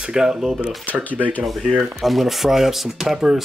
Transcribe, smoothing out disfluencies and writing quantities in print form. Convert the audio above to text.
I got a little bit of turkey bacon over here. I'm gonna fry up some peppers.